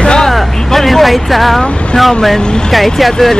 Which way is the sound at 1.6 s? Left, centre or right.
Left.